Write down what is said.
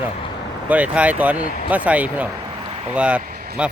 น้องบ่ได้ถ่ายตอนมาใส่พี่น้องเพราะว่ามา